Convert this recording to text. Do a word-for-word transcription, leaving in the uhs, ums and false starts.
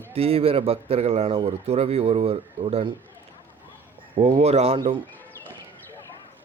தீவிர பக்தர்களான ஒரு துறவி ஒருவருடன் ஒவ்வொரு ஆண்டும்.